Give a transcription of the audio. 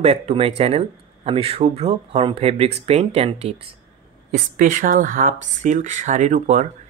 Back to my channel. আমি Shubhra from Fabrics Paint and Tips. Special half silk শাড়ির উপর।